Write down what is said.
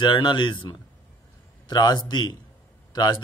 Journalism, त्रासदी।